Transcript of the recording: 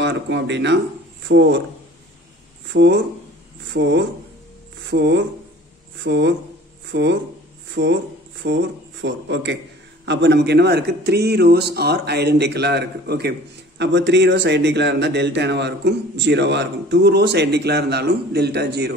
இருக்கும் அப்படின்னா 4 4 4 4 4 4 4 4 4. Okay, அப்போ நமக்கு என்னவா இருக்குது? 3 ரோஸ் ஆர் ஐடென்டிக்கலாக இருக்குது. ஓகே, அப்போ 3 ரோஸ் ஐடென்டிக்கலாக இருந்தால் டெல்டா என்னவா இருக்கும்? ஜீரோவாக இருக்கும். 2 ரோஸ் ஐடென்டிக்கலாக இருந்தாலும் டெல்டா 0.